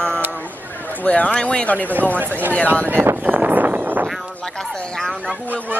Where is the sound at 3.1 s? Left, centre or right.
Right.